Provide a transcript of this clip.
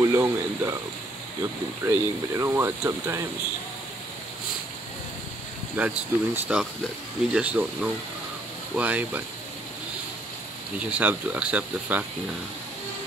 Long and you've been praying, but you know what? Sometimes God's doing stuff that we just don't know why, but you just have to accept the fact na.